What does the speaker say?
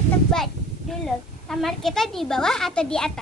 Tebak dulu, kamar kita di bawah atau di atas?